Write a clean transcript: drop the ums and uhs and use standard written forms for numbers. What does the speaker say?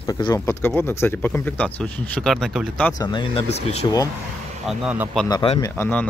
Покажу вам подкапотную. Кстати, по комплектации. Очень шикарная комплектация. Она именно бесключевом. Она на панораме, она на